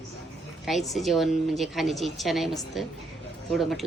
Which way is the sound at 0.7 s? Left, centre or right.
Centre.